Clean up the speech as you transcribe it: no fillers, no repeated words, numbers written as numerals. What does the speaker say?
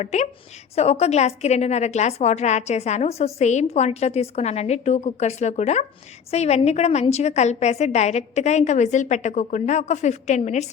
So ఒక గ్లాస్కి 2.5 glass water add చేశాను. సో సేమ్ క్వాంటిటీలో తీసుకున్నానండి 2 కుక్కర్స్లో కూడా. సో ఇవన్నీ కూడా మంచిగా కలిపేసి డైరెక్ట్గా ఇంకా విజిల్ పెట్టుకోకుండా ఒక 15 మినిట్స్.